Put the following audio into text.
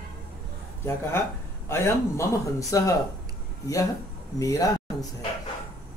क्या कहा? अयम मम हंसः, यह मेरा हंस है।